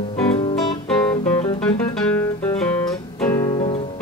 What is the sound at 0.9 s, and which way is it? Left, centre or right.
Guitar, centre.